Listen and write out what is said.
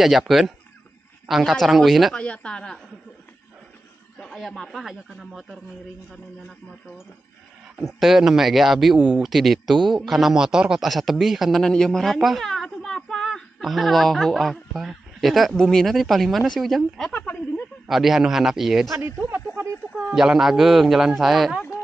Jajapkeun. Angkat sareng uihna. Aya tara. Sok aya mapah aya kana motor ngiring kana nyanak motor. Teu neme ge abi ti ditu kana motor kot asa tebih kantenan ieu mah rapah. Nya atuh mapah. Allahu Akbar. Eta bumina teh paling mana sih Ujang? Eta paling dinya teh. Oh, di hanu handap ieu. Ka ditu mah tuh ka ditu ka. Jalan Ageng, jalan sae.